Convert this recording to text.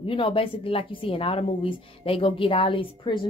You know, basically like you see in all the movies, they go get all these prisoners.